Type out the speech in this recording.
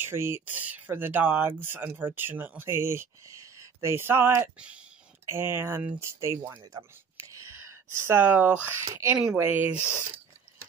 Treats for the dogs. Unfortunately, they saw it and they wanted them. So anyways,